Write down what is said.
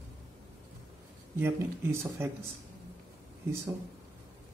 ये अपनी ईसोफेगस।